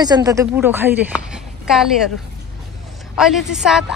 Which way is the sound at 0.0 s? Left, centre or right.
Centre.